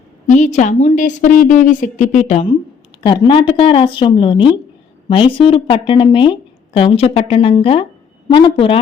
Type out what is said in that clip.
ఈ చాముండేశ్వరీదేవి శక్తిపీఠం కర్ణాటక రాష్ట్రంలోని మైసూరు పట్టణమే క్రౌంచ పట్టణంగా మన.